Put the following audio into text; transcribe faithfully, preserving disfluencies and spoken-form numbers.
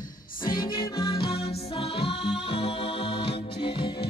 Singing my love song to